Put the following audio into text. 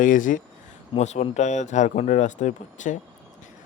গেছি। মোসবনটা ঝাড়খণ্ডের রাস্তায় পড়ছে।